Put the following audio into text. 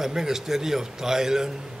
I make a study of Thailand.